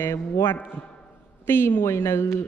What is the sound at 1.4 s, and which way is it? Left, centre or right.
Speech, left.